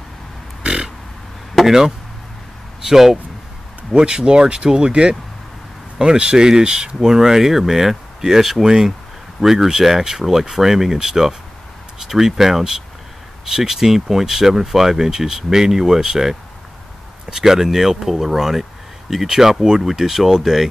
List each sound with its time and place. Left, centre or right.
1.7 s speech: centre
3.9 s speech: right